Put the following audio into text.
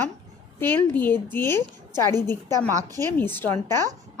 তেল দিয়ে দিয়ে চারিদিকটা মাখিয়ে মিশ্রণটা।